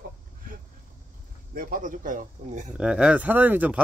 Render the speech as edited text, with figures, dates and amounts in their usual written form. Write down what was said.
내가 받아줄까요, 손님? 예, 사장님이 좀.